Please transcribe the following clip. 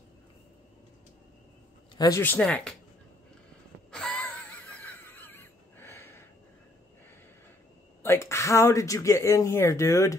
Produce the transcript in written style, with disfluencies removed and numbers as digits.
How's your snack? Like, how did you get in here, dude?